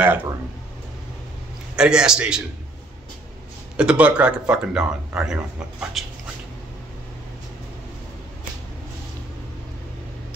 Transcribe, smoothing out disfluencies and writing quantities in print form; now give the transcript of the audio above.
Bathroom. At a gas station. At the butt crack of fucking dawn. All right, hang on. Watch. Watch.